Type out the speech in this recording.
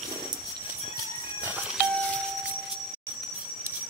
(no speech)